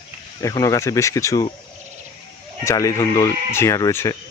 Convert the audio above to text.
এখনও গাছে বেশ কিছু জালি ধুন্দল ঝিঙা রয়েছে।